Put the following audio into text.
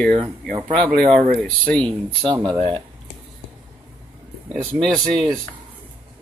Here, y'all probably already seen some of that. Miss Missy's.